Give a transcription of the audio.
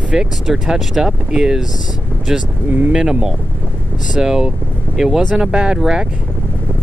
Fixed or touched up is just minimal. So it wasn't a bad wreck.